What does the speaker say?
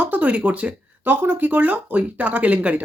তৈরি করছে, তখনও কি করলো, ওই টাকা কেলেঙ্কারিটা।